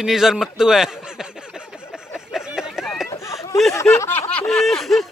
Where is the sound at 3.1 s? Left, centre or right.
Left.